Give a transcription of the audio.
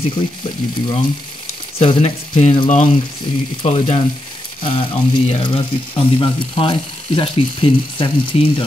But you'd be wrong. So the next pin along, so you follow down on the Raspberry Pi, is actually pin 17.